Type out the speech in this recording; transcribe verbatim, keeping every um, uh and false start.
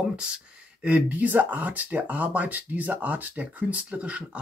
Kommt äh, diese Art der Arbeit, diese Art der künstlerischen